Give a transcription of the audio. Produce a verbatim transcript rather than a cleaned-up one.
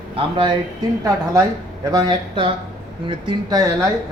আমরা এই তিনটা ঢালাই এবং একটা তিনটা এলাই।